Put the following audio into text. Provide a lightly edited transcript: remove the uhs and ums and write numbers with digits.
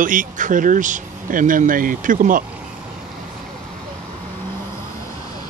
They'll eat critters and then they puke them up.